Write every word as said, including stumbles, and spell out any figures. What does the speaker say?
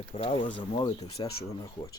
Право замовити все, що вона хоче.